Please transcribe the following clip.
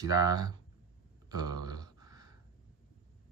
其他。